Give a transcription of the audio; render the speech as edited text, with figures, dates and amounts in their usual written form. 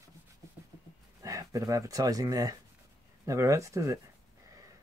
Bit of advertising there. Never hurts, does it?